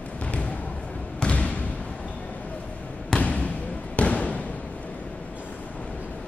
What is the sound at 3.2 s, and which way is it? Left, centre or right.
Basketball bounce, left.